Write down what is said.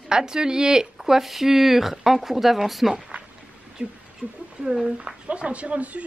Atelier coiffure en cours d'avancement. Tu coupes, je pense en tirant dessus.